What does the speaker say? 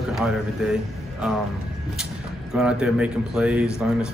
Working hard every day. Going out there making plays, learning.